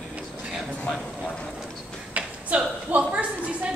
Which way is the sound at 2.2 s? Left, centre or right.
Right.